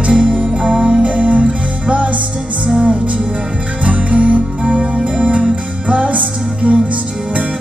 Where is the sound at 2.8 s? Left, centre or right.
Right.